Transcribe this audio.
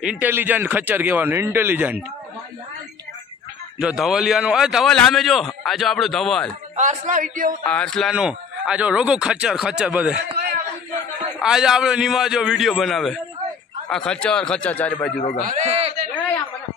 Intelligent ખચ્ચર કહેવાનું, intelligent. જો ધવલિયાનો, અ ધવલ સામે જો, આ જો આપણું ધવલ, આ આરસલાનું, આ જો રોગો ખચ્ચર ખચ્ચર બધે. આજે આપણો નિવાજો વિડીયો બનાવે. આ ખચ્ચર ખચ્ચર ચારે બાજુ રોગા.